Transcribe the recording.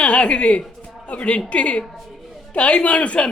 ஆகுது அப்படின்ட்டு தாயுமான சுவாமி.